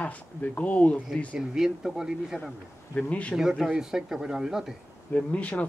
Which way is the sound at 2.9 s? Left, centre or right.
Left.